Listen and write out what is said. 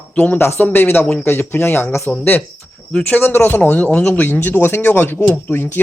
너무 낯선 뱀이다 보니까 이제 분양이 안 갔었는데, 또 최근 들어서는 어느 정도 인지도가 생겨가지고 또 인기가.